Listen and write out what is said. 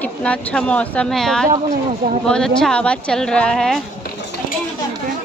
कितना अच्छा मौसम है आज, बहुत अच्छा हवा चल रहा है।